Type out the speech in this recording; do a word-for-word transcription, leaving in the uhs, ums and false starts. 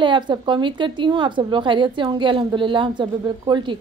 है आप सबको? उम्मीद करती हूँ आप सब लोग खैरियत से होंगे। अल्हम्दुलिल्लाह हम सब बिल्कुल ठीक।